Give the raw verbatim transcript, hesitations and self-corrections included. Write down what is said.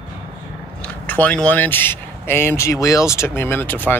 twenty-one inch A M G wheels. Took me a minute to find.